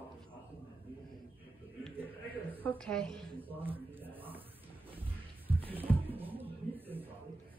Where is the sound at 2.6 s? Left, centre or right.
Centre.